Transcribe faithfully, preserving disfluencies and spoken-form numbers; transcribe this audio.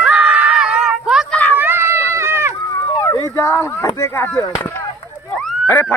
अरे।